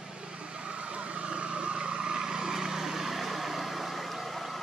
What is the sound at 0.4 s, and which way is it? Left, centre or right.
Vehicle, right.